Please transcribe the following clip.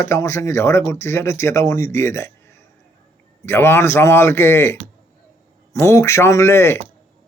আমার সঙ্গে ঝগড়া করতেছে, একটা চেতাবনী দিয়ে দেয়, জবান সামালকে, মুখ সামলে।